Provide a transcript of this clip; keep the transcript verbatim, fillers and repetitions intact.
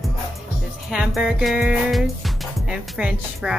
There's hamburgers and French fries.